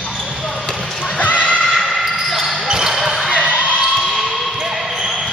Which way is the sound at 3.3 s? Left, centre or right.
Right.